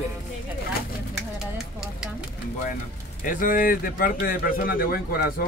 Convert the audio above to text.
Gracias, les agradezco bastante. Bueno, eso es de parte de personas de buen corazón.